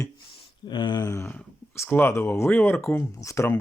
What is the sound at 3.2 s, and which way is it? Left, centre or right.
Speech, left.